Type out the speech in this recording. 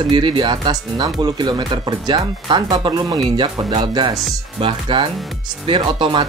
Sendiri di atas 60 km per jam tanpa perlu menginjak pedal gas. Bahkan, setir otomatis.